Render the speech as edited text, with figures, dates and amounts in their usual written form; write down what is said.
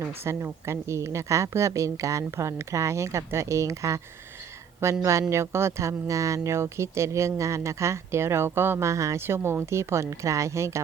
สนุกๆกันอีกนะคะ เพื่อเป็นการผ่อนคลายให้กับตัวเองค่ะ วันๆเราก็ทำงานเราคิดแต่เรื่องงานนะคะ เดี๋ยวเราก็มาหาชั่วโมงที่ผ่อนคลายให้กับ